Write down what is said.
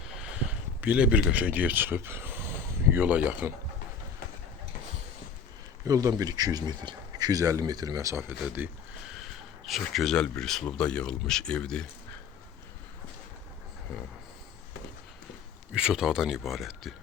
Belə bir qəşəng ev çıxıb, yola yaxın. Yoldan bir 200 metr, 250 metr məsafədədir. Çox gözəl bir üslubda yığılmış evdir. 3 otaqdan ibarətdir.